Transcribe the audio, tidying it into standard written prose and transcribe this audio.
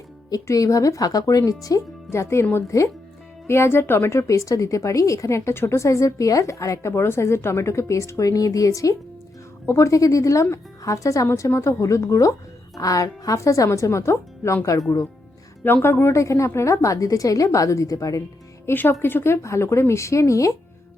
একটু এইভাবে ফাঁকা করে নিচ্ছি যাতে এর মধ্যে পেঁয়াজ আর টমেটোর পেস্টটা দিতে পারি। এখানে একটা ছোট সাইজের পেঁয়াজ আর একটা বড় সাইজের টমেটোকে পেস্ট করে নিয়ে দিয়েছি। ওপর থেকে দিয়ে দিলাম হাফ চা চামচের মতো হলুদ গুঁড়ো আর হাফ চা চামচের মতো লঙ্কার গুঁড়ো। লঙ্কার গুঁড়োটা এখানে আপনারা বাদ দিতে চাইলে বাদও দিতে পারেন। এই সব কিছুকে ভালো করে মিশিয়ে নিয়ে